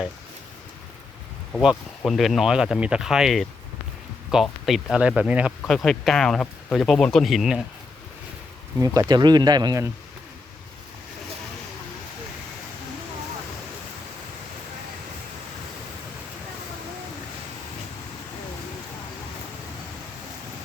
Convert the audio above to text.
เพราะว่าคนเดินน้อยก็อาจจะมีตะไคร่ เกาะติดอะไรแบบนี้นะครับ ค่อยๆก้าวนะครับ โดยเฉพาะบนก้อนหินเนี่ย มีโอกาสจะลื่นได้เหมือนกัน